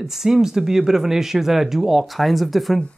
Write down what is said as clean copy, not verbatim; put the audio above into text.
It seems to be a bit of an issue that I do all kinds of different